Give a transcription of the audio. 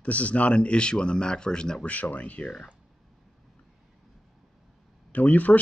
This is not an issue on the Mac version that we're showing here. Now, when you first